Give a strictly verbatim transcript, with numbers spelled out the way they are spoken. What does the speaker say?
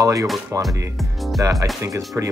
Quality over quantity that I think is pretty